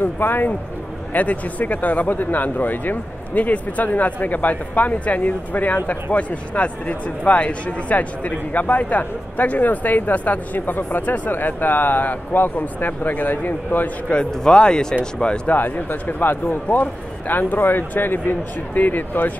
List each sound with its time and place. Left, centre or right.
0.0 s speech: left
1.1 s speech: left
14.3 s speech: centre
15.4 s speech: left